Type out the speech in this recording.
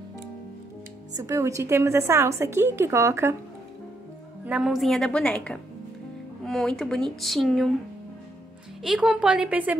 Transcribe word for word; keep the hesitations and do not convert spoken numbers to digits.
Super útil. E temos essa alça aqui que coloca na mãozinha da boneca. Muito bonitinho. E como podem perceber,